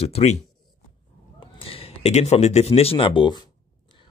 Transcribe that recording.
To 3. Again, from the definition above,